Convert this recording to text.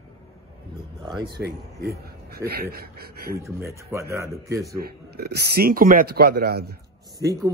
Não dá isso aí. 8 metros quadrados, o que, senhor? 5 metros quadrados. 5.